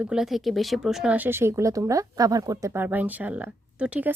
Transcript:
থেকে বেশি প্রশ্ন আসে সেইগুলো তোমরা কাভার করতে পারবা ইনশাআল্লাহ। তো ঠিক আছে।